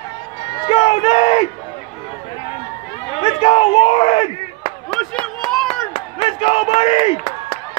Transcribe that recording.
Let's go, Nate! Let's go, Warren! Push it, Warren! Let's go, buddy!